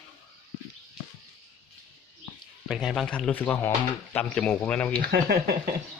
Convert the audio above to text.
เป็นไงบ้างท่านรู้สึกว่าหอมตามจมูกผมแล้วนะเมื่อกี้